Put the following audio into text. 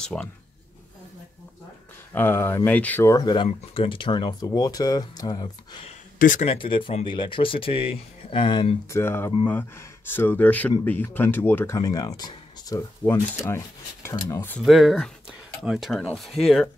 One. I made sure that I'm going to turn off the water. I've disconnected it from the electricity, and so there shouldn't be plenty of water coming out. So once I turn off there, I turn off here.